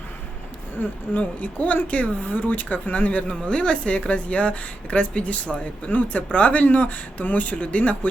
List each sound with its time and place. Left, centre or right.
0.8 s speech: left
3.4 s speech: left